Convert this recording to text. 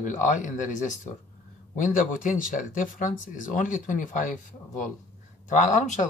I in the resistor when the potential difference is only 25 volt. طبعا ال R مش.